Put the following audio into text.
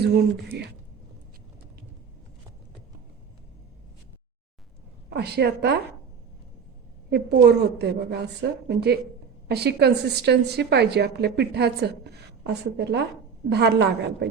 भिजवून घेऊया. अशी आता हे पोर होते बघा असं, म्हणजे अशी कन्सिस्टन्सी पाहिजे आपल्या पिठाचं, असं त्याला धार लागायला पाहिजे.